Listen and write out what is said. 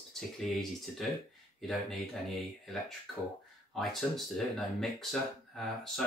Particularly easy to do. You don't need any electrical items to do it, no mixer. So